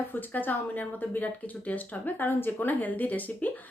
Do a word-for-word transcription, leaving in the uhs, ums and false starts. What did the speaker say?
ফুচকা চাউমিনের মতো বিরাট কিছু টেস্ট হবে, কারণ যে কোনো হেলদি রেসিপি।